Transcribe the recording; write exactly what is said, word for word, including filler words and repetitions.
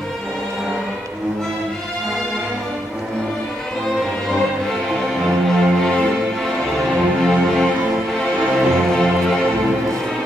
(no speech)